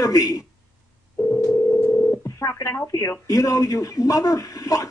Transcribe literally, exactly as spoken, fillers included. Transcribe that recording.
Me. How can I help you? You know, you motherfucker.